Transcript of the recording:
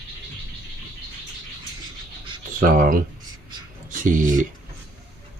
2 4